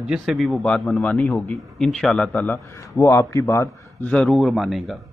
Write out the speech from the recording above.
जिससे भी वो बात मनवानी होगी इंशाअल्लाह ताला वो आपकी बात ज़रूर मानेगा।